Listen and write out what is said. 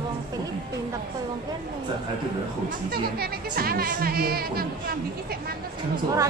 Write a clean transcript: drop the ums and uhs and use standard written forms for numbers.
Wong Filipin tapi koyo wong kene. 在排队轮候期间，请勿吸烟或饮食。 Klambi iki sik mantes. 乘坐。 Ora.